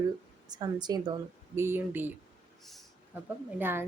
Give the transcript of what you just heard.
സംശയം തോന്നും, ബിയും ഡിയും. അപ്പം ഇതിന്റെ.